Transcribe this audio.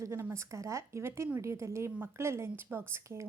ಎಲ್ರಿಗೂ ನಮಸ್ಕಾರ. ಇವತ್ತಿನ ವಿಡಿಯೋದಲ್ಲಿ ಮಕ್ಕಳ ಲಂಚ್ ಬಾಕ್ಸ್ಗೆ.